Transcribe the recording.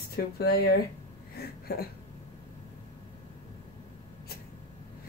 Two player.